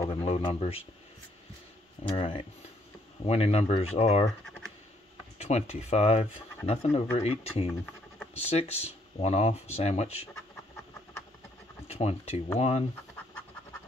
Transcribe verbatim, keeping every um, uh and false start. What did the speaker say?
All them low numbers. All right. Winning numbers are twenty-five, nothing over eighteen, six, one off, sandwich, twenty-one,